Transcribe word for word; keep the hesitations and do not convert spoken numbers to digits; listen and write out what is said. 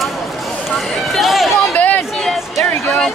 Come on, Ben. There you go.